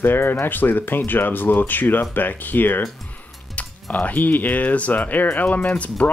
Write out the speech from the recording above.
There, and actually the paint job's a little chewed up back here. He is Air Elements.